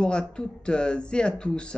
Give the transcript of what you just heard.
Bonjour à toutes et à tous.